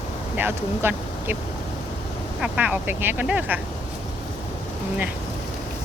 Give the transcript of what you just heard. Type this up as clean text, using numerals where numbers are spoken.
เดี๋ยวเอาถุงก่อน เก็บ เอาปลาออกจากแหก่อนเด้อค่ะ เนี่ย